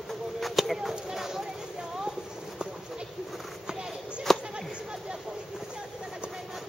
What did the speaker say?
からこれですよ。はい、あれあれ、後ろに下がってしまっては攻撃のチャンスがなくなります。